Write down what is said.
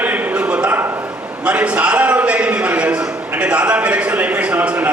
నేను ముందుకు పోతా. మరి చాలా రోజులైంది మిమ్మల్ని కలిసి, అంటే దాదాపు ఎలక్షన్లు అయిపోయి సంవత్సరం.